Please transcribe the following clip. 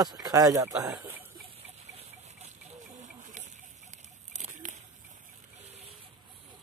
खाया जाता है।